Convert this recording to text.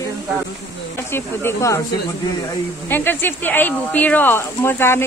Handkerchief-ꯄꯨꯗꯤꯀꯣ꯫ Handkerchief-ꯇꯤ ꯑꯩꯕꯨ ꯄꯤꯔꯣ, ꯃꯣꯖꯥꯅ꯫